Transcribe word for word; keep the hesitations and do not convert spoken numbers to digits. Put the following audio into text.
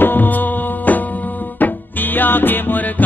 पिया के मोर।